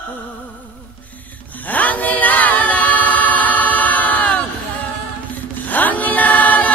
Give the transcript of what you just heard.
Angilala.